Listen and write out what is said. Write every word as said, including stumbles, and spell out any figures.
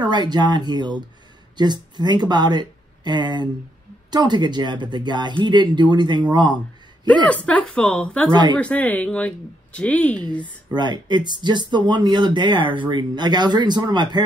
Write John Heald, just think about it and don't take a jab at the guy. He didn't do anything wrong. He Be respectful. That's right. What we're saying. Like, jeez. Right. It's just the one the other day I was reading. Like, I was reading some of my